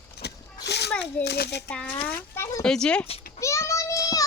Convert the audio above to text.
এই যে।